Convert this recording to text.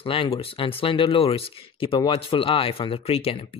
Langurs, and slender loris keep a watchful eye from the tree canopy.